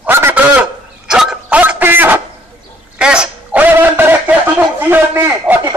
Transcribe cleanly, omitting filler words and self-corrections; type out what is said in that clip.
Amiből csak aktív és olyan emberekkel tudunk kijönni, akik